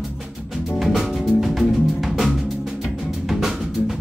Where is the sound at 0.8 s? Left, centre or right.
Centre.